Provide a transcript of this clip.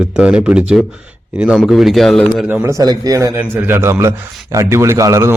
ഒരുത്തവനെ പിടിച്ചു. ഇനി നമുക്ക് പിടിക്കാനുള്ളതെന്ന് പറഞ്ഞാൽ നമ്മൾ സെലക്ട് ചെയ്യണതിനനുസരിച്ചാട്ടോ നമ്മൾ അടിപൊളി കളർ.